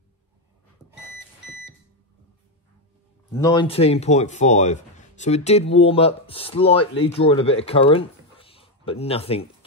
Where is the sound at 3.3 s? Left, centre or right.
Centre.